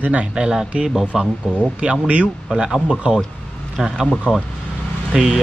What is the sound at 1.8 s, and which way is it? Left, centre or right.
Speech, right.